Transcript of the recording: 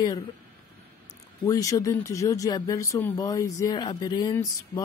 We shouldn't judge a person by their appearance.